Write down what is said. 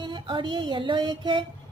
और ये येलो एक है।